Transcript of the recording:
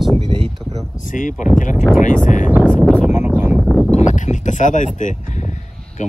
Un videíto, creo. Sí, por aquí, que por ahí se puso mano con la carnita asada.